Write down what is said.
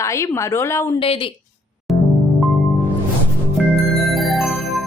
స్థాయి మరోలా ఉండేది.